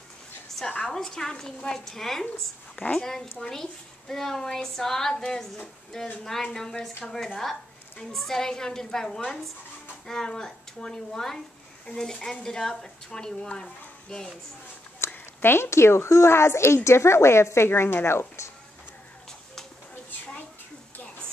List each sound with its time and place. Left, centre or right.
0.8 s a woman's voice: centre
2.7 s a woman's voice: left
8.0 s a woman's voice: centre
15.0 s a sound: left
15.4 s a woman's voice: left